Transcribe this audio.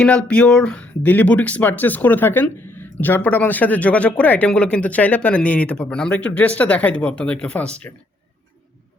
Original pure Delhi boutiques purchase করে থাকেন, ঝটপট আমাদের সাথে যোগাযোগ করে আইটেমগুলো কিন্তু চাইলে আপনারা নিয়ে নিতে পারবেন। আমরা একটু ড্রেসটা দেখাই দেবো আপনাদেরকে ফার্স্টে।